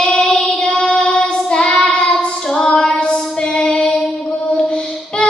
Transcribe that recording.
Does that star-spangled